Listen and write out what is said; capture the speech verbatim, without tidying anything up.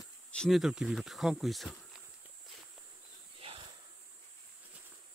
지네들끼리 이렇게 감고 있어.